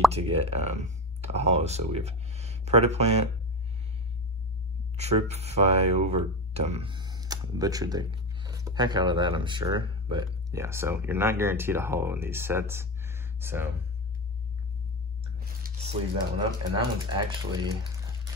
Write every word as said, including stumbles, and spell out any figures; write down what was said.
To get um, a holo. So we have Predaplant, Tripfiovertum. Butchered the heck out of that, I'm sure. But yeah, so you're not guaranteed a holo in these sets. So sleeve that one up. And that one's actually